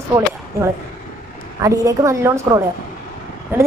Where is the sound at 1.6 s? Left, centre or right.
Centre.